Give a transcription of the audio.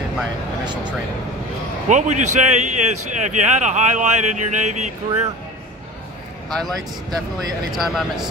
My initial training. What would you say is, have you had a highlight in your Navy career? Highlights, definitely anytime I'm at